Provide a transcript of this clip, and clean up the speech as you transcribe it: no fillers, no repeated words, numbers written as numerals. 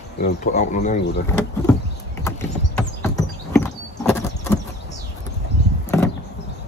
And put that one on the angle there.